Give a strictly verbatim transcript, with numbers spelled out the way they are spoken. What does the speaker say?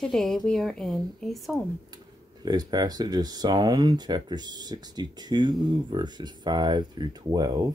Today we are in a psalm. Today's passage is Psalm chapter sixty-two, verses five through twelve.